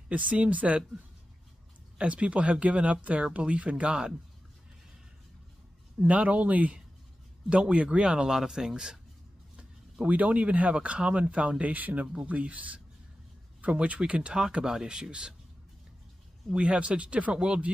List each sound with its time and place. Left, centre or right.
0.1 s speech: right
2.0 s speech: right
6.0 s speech: right; by 9.0 s centre
10.0 s speech: right
11.7 s speech: right
14.4 s speech: centre
16.5 s speech: right